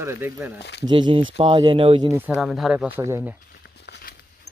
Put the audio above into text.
দেখবে না। যে জিনিস পাওয়া যায় না ওই জিনিস আর আমি ধারে পাশে যাই না।